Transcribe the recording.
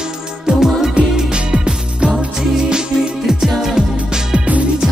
তোমাকে কাছে পেতে চাই। তুমি।